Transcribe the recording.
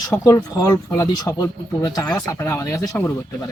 সকল ফল ফলাদি সকল প্রকার চারা গাছ আপনারা আমাদের কাছে সংগ্রহ করতে পারেন।